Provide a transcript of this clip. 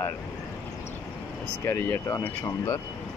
আর আজকের ইয়েটা অনেক সুন্দর।